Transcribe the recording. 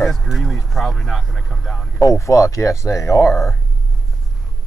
I guess Greeley's probably not going to come down here. Oh, fuck, yes, they are.